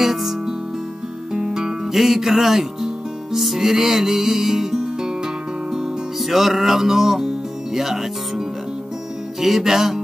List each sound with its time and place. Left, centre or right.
0.0 s music: centre
6.2 s speech: centre
9.4 s music: centre